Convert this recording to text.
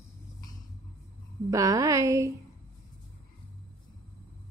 Bye.